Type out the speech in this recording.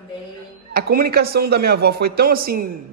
A comunicação da minha avó foi tão assim.